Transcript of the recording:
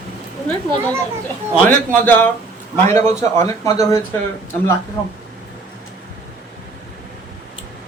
অনেক মজা লাগছে। অনেক মজা। মাহিরা বলছে অনেক মজা হয়েছে। আমি লাকি খাও।